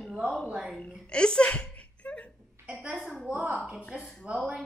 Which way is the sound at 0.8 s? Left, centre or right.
Centre.